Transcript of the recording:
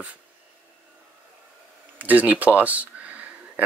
Disney Plus. And